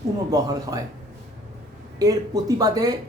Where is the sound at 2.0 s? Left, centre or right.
Centre.